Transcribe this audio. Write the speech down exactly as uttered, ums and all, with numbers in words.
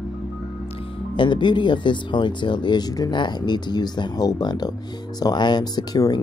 And the beauty of this ponytail is you do not need to use the whole bundle. So I am securing